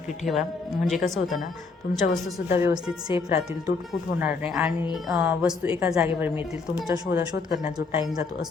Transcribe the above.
ठेवा. म्हणजे कसं होतं ना, तुमच्या वस्तूसुद्धा व्यवस्थित सेफ राहतील, तुटफूट होणार नाही आणि वस्तू एका जागेवर मिळतील. तुमचा शोधाशोध करण्यात जो टाईम जातो.